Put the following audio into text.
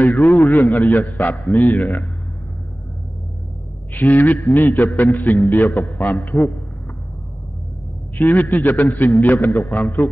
ไม่รู้เรื่องอริยสัจนี่เลย ชีวิตนี้จะเป็นสิ่งเดียวกับความทุกข์ ชีวิตนี้จะเป็นสิ่งเดียวกันกับความทุกข์